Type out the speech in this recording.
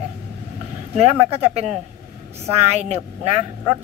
เนื้อมันก็จะเป็น ทรายหนึบนะรส